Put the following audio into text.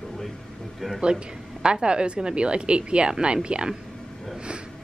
Late, like dinner. Like, I thought it was gonna be like 8 p.m., 9 p.m. Yeah.